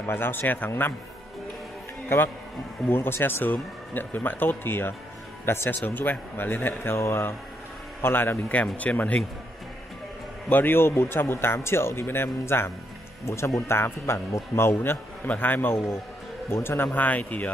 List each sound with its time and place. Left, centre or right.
0.0 s speech: left
2.0 s speech: left
3.5 s speech: left
8.5 s speech: left
10.5 s speech: left
13.2 s speech: left
13.6 s speech: left
14.8 s speech: left